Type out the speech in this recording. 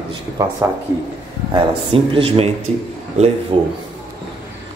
Diz que passar aqui. Aí ela simplesmente levou.